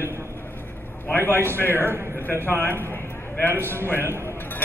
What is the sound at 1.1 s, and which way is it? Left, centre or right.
Speech, left.